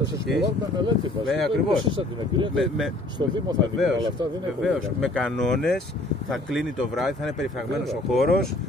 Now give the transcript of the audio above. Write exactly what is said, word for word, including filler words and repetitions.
Σας υποβάλλουμε μελέτη μας. Ναι, ακριβώς. Εσείς θα την εγκρίνετε, με, με, στο Δήμο θα βεβαίως, όλα αυτά, δεν βεβαίως. Με κανόνες, θα κλείνει το βράδυ, θα είναι περιφραγμένος ο χώρος.